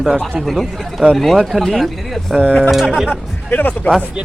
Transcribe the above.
আমরা আসছি হলো নোয়াখালী। 5।